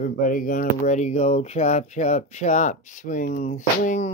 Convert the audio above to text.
Everybody gonna ready go chop, chop, chop, swing, swing.